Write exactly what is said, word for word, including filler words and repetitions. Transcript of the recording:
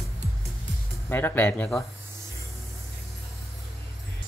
Máy rất đẹp nha cô.